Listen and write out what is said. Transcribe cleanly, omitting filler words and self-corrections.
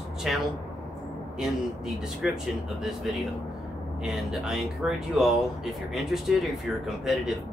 channel in the description of this video. And I encourage you all, if you're interested, or if you're a competitive